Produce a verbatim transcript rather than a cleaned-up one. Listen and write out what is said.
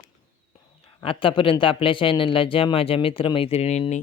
आत्तापर्यंत आपल्या चॅनलला ज्या माझ्या मित्रमैत्रिणींनी.